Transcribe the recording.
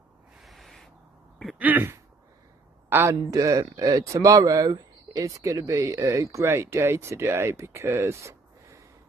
And tomorrow is going to be a great day today because.